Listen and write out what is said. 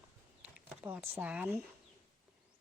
ปลอดสาร